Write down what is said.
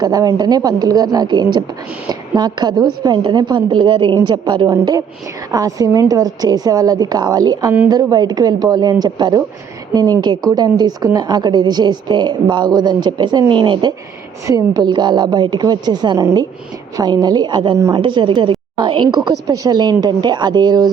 కదా. వెంటనే పంతులు గారు నాకు కాదు, వెంటనే పంతులు గారు ఏం చెప్పారు అంటే ఆ సిమెంట్ వర్క్ చేసే వాళ్ళది కావాలి, అందరూ బయటికి వెళ్ళిపోవాలి అని చెప్పారు. నేను ఇంకెక్కువ టైం తీసుకున్న అక్కడ ఇది చేస్తే బాగోదని చెప్పేసి నేనైతే సింపుల్గా అలా బయటికి వచ్చేసానండి. ఫైనలీ అదనమాట జరిగి. ఇంకొక స్పెషల్ ఏంటంటే అదే రోజు.